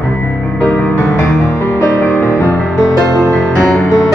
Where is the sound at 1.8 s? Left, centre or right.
Left.